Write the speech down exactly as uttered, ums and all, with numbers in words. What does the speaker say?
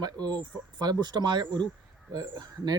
ഫലപുഷ്ടമായ ഒരു.